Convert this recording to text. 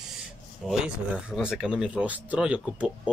Hoy se me está resecando mi rostro. Yo ocupo.